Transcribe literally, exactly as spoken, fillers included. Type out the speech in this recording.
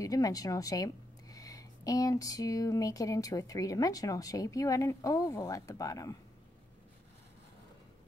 Two-dimensional shape. And to make it into a three-dimensional shape, you add an oval at the bottom.